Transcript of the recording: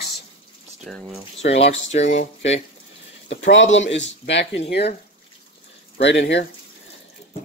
Steering wheel. Steering locks the steering wheel. Okay. The problem is back in here, right in here.